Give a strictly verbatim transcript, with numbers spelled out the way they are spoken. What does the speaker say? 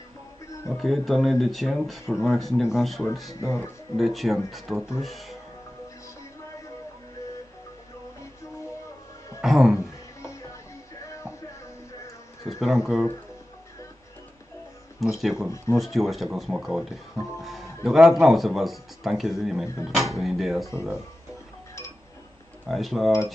Ok, turn e decent, problema e că suntem cam shorts, dar decent totuși. Să sperăm că nu știe cum, nu știu ăștia cum să mă caute. Deocamdată n-am observat să tancheze nimeni pentru în ideea asta, dar aici la.